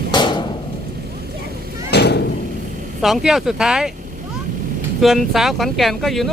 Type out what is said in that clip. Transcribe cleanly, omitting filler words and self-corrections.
สองเที่ยวสุดท้าย ส่วนสาวขอนแก่นก็อยู่